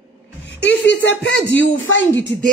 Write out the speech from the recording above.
If it's a pad, you will find it there.